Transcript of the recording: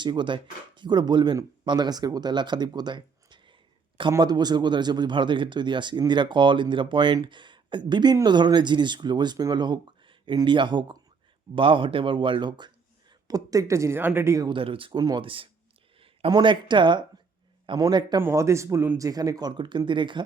কোথায়, কী করে বলবেন? মাদাগাস্কার কোথায়, লাক্ষাদ্বীপ কোথায়, খাম্বাত উপসাগর কোথায় রয়েছে? ভারতের ক্ষেত্রে যদি আসি, ইন্দিরা কল, ইন্দিরা পয়েন্ট, বিভিন্ন ধরনের জিনিসগুলো ওয়েস্ট বেঙ্গল হোক, ইন্ডিয়া হোক বা what ever world হোক, প্রত্যেকটা জিনিস। আন্টার্কটিকা কোথায় রয়েছে, কোন মহাদেশে? এমন একটা মহাদেশ বলুন যেখানে কর্কটক্রান্তি রেখা।